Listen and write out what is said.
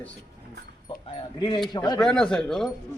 Green ఎప్పుడైనా సరే.